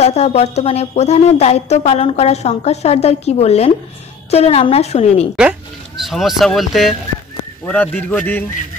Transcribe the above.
তথা বর্তমানে প্রধানের দায়িত্ব পালন করা শঙ্কর সর্দার কি বললেন, চলুন আমরা শুনে নিই। সমস্যা বলতে ওরা দীর্ঘদিন